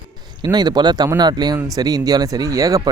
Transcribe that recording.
இன்னும் இது போல் தமிழ்நாட்டிலையும் சரி இந்தியாவிலையும் சரி ஏகப்பட்ட.